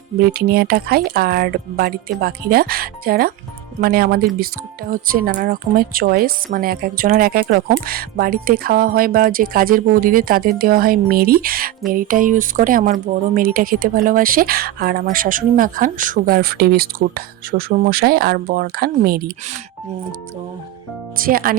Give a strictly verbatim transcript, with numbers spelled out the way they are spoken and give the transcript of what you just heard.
ব্রিটানিয়াটা খাই। আর বাড়িতে বাকিরা যারা, মানে আমাদের বিস্কুটটা হচ্ছে নানা রকমের চয়েস, মানে এক একজনের এক এক রকম। বাড়িতে খাওয়া হয় বা যে কাজের বৌদিদের তাদের দেওয়া হয় মেরি, মেরিটা ইউজ করে। আমার বড় মেরিটা খেতে ভালোবাসে। আর আমার শাশুড়ি মা খান sugar free biscuit, শ্বশুরমশাই আর বর খান মেরি। তো হচ্ছে।